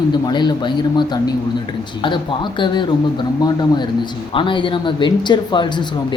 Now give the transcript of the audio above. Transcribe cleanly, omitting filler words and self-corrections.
இந்த மலையில பயங்கரமா தண்ணி விழுந்துட்டு இருந்துச்சு. அதை பார்க்கவே ரொம்ப பிரம்மாண்டமா இருந்துச்சு. ஆனா இது நம்ம வெஞ்சர் ஃபால்ஸ்னு சொல்ல முடியாது.